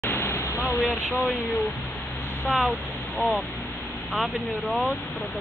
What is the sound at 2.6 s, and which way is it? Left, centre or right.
Speech, left.